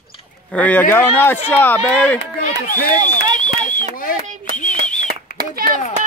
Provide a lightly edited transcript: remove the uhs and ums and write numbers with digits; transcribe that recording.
Here you go. Nice job, baby. Got the pitch. Good job.